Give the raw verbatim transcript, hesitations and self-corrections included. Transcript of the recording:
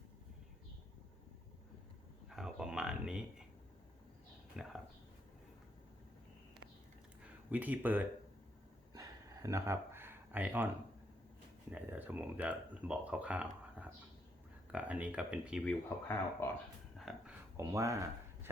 เข้าประมาณนี้ นะครับ วิธีเปิด นะครับไอออน เดี๋ยวผมจะบอกคร่าวๆนะครับ ก็อันนี้ก็เป็น preview คร่าวๆก่อนนะครับ ผมว่า